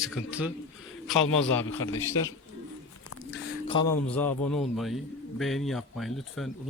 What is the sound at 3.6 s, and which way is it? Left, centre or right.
A man's voice, centre.